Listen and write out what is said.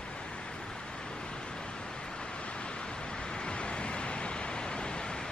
(no speech)